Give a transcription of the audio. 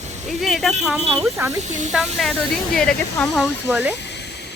এই যে এটা ফার্ম হাউস, আমি চিনতাম না এতদিন যে এটাকে ফার্ম হাউস বলে।